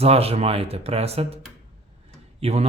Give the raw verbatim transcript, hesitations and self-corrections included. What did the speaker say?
Зажимаєте пресет, і воно.